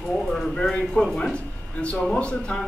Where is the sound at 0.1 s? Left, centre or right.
Centre.